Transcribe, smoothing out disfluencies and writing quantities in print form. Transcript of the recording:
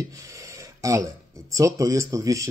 Ale co to jest to 200